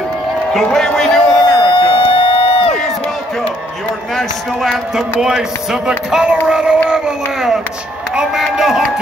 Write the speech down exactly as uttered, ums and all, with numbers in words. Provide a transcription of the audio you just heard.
The way we do in America. Please welcome your national anthem voice of the Colorado Avalanche, Amanda Hawkins.